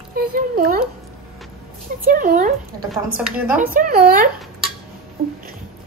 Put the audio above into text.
There's some more. There's some more. একটা Thums up দিয়ে দাও। There's some more.